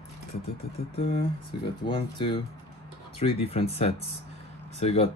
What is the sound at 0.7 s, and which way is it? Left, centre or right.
Speech, left.